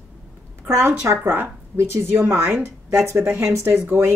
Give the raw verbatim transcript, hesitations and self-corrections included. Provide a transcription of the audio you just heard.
Crown chakra, which is your mind, that's where the hamster is going.